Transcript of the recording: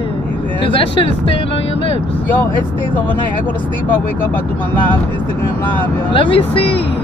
Because that shit is staying on your lips. Yo, it stays overnight. I go to sleep, I wake up, I do my live, Instagram live, yo. Let me see.